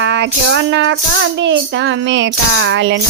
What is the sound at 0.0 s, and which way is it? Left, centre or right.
Music, right.